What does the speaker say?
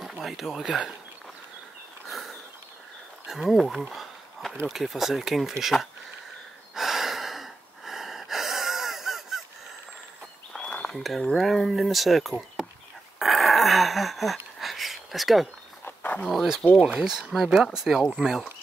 What way do I go? Oh, I'll be lucky if I see a kingfisher. I can go round in a circle. Let's go. Oh, this wall is. Maybe that's the old mill.